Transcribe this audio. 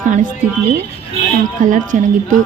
ಕಾಣಿಸ್ತಿದ್ಲು. Colour ಚೆನ್ನಾಗಿತ್ತು.